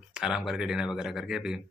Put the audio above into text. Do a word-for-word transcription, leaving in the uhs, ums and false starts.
आराम करके डिनर वगैरह करके अभी।